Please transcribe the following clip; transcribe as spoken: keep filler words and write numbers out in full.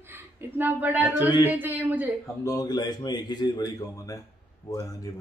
इतना बड़ा रोज नहीं चाहिए मुझे। हम दोनों की लाइफ में एक ही चीज बड़ी कॉमन है, वो है हनीमून।